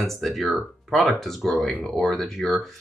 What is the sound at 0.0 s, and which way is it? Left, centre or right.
Speech, centre.